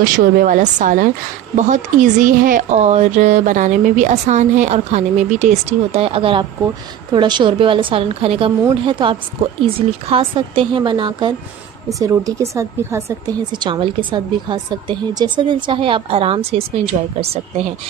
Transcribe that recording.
शोरबे वाला सालन बहुत इजी है और बनाने में भी आसान है और खाने में भी टेस्टी होता है। अगर आपको थोड़ा शोरबे वाला सालन खाने का मूड है तो आप इसको इजीली खा सकते हैं बनाकर। इसे रोटी के साथ भी खा सकते हैं, इसे चावल के साथ भी खा सकते हैं, जैसा दिल चाहे आप आराम से इसको एंजॉय कर सकते हैं।